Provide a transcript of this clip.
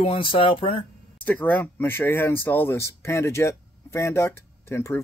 One style printer. Stick around, I'm going to show you how to install this PandaJet fan duct to improve